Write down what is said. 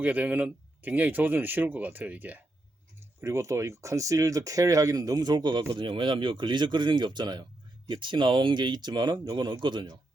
되면은 굉장히 조준을 쉬울 것 같아요, 이게. 그리고 또 이 concealed carry 하기는 너무 좋을 것 같거든요. 왜냐하면 이거 걸리적거리는 게 없잖아요. 이게 티 나온 게 있지만은 요건 없거든요.